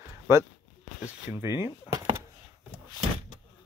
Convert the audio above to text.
But it's convenient.